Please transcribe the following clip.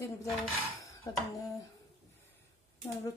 نبداو غادي نعملو.